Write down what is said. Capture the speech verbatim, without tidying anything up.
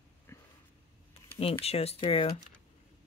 Ink shows through.